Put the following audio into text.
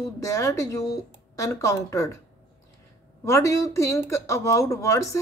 That you encountered. What do you think about what's